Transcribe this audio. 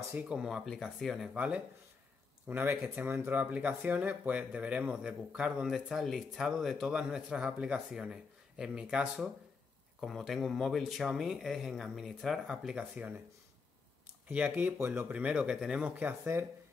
Así como aplicaciones, ¿vale? Una vez que estemos dentro de aplicaciones, pues deberemos de buscar dónde está el listado de todas nuestras aplicaciones. En mi caso, como tengo un móvil Xiaomi, es en administrar aplicaciones. Y aquí, pues lo primero que tenemos que hacer